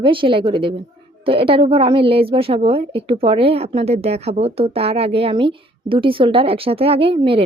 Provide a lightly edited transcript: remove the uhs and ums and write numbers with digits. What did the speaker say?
সেলাই করে দেবেন। তো এটার উপর আমি লেস বসাবো, একটু পরে আপনাদের দেখাবো। তো তার আগে আমি দুটি শোল্ডার একসাথে আগে মেরে।